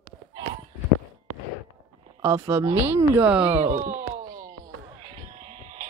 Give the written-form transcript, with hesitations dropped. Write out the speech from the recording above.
A flamingo.